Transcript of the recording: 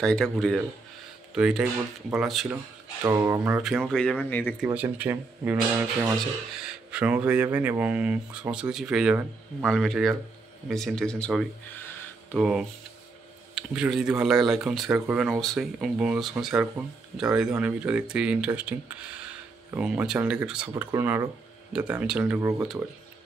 টাইটা ঘুরে যাবে। তো এটাই বলার ছিল। তো আপনারা ফ্রেমও পেয়ে যাবেন, এই দেখতে পাচ্ছেন ফ্রেম, বিভিন্ন ধরনের ফ্রেম আছে, ফ্রেমও পেয়ে যাবেন এবং সমস্ত কিছুই পেয়ে যাবেন, মাল মেটেরিয়াল, মেশিন টেশিন সবই। তো ভিডিওটি যদি ভালো লাগে like comment share করবেন অবশ্যই, এবং বন্ধুদের সঙ্গে শেয়ার করুন যারা এই ধরনের ভিডিও দেখতে ইন্টারেস্টিং, এবং আমার চ্যানেলটাকে একটু সাপোর্ট করুন আরও, যাতে আমি চ্যানেলটা গ্রো করতে পারি।